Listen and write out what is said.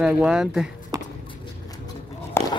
Aguante.